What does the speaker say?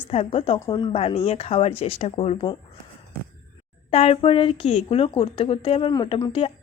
থাকবো তখন বানিয়ে খাওয়ার চেষ্টা করব। তারপর আর কি, এগুলো করতে করতে আমার মোটামুটি।